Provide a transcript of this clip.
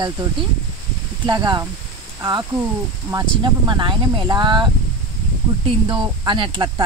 తోటి ఇట్లాగా ఆకు మా చిన్నప్పుడు మా నాయనమ్మ ఎలా కుట్టిందో అని అట్లా.